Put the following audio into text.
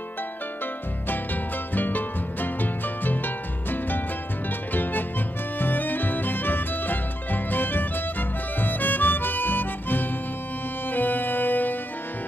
(no speech)